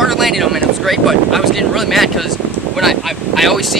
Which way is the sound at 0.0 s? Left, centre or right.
Centre.